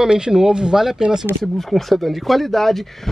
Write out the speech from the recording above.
Novo, vale a pena se você busca um sedã de qualidade.